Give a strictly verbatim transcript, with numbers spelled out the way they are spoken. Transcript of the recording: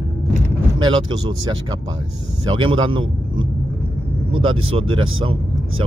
melhor do que os outros, se acha capaz. Se alguém mudar, no, mudar de sua direção, se